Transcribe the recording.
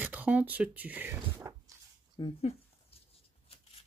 Bertrande se tut.